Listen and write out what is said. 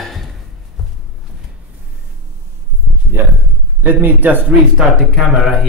Yeah, let me just restart the camera.